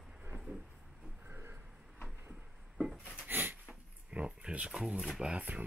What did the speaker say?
Well, here's a cool little bathroom.